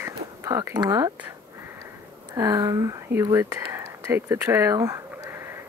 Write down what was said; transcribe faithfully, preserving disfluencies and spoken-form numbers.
Parking lot. Um, you would take the trail.